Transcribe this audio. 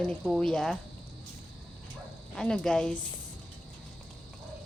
Ni Kuya. Ano guys?